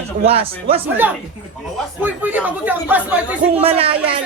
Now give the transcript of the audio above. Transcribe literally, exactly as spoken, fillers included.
Was, was Wala! Uy, pwede magod ang bus party. Kung malaya.